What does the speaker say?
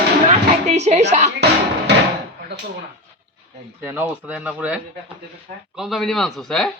না খাইতেই সেই স্বাদ। দেন অবস্থা দেন না পুরো। কম দামি নিয়ে মানছোস, হ্যাঁ।